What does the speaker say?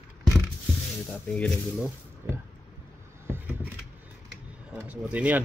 Kita pinggirin dulu ya. Nah, seperti ini.